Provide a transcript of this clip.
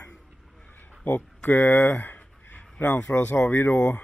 Och framför oss har vi då